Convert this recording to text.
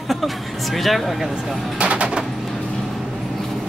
Screwdriver? Okay, let's go.